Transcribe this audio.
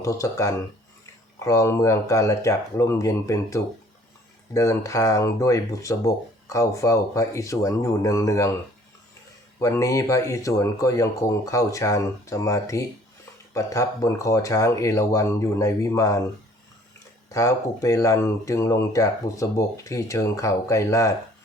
ทศกัณฐ์ ครองเมืองกาลจักรร่มเย็นเป็นสุข เดินทางด้วยบุษบกเข้าเฝ้าพระอิศวรอยู่เนืองๆ วันนี้พระอิศวรก็ยังคงเข้าฌานสมาธิ ประทับบนคอช้างเอราวัณอยู่ในวิมาน ท้าวกุเปรันจึงลงจากบุษบกที่เชิงเขาไกรลาศ